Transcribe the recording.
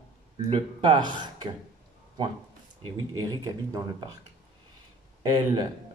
le parc. Point. Et oui, Eric habite dans le parc. Elle.